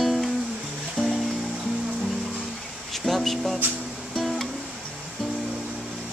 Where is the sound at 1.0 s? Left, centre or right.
Left.